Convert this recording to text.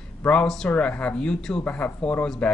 Browser, I have YouTube, I have photos,